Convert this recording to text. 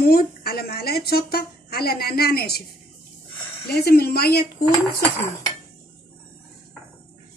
على معلقة شطة على نعناع ناشف. لازم المية تكون سخنة.